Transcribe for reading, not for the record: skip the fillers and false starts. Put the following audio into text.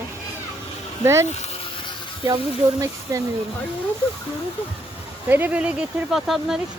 Ben yavru görmek istemiyorum. Ay yoruldum, yoruldum. Beni böyle getirip atanlar hiç.